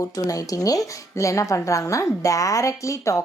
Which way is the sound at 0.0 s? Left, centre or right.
Left.